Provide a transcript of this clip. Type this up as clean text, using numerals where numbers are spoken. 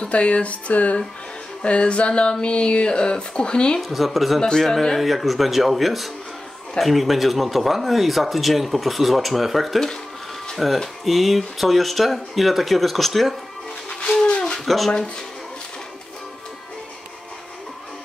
Tutaj jest za nami w kuchni. Zaprezentujemy, jak już będzie owies. Tak. Filmik będzie zmontowany i za tydzień po prostu zobaczymy efekty. I co jeszcze? Ile taki owies kosztuje? Pokaż. Moment.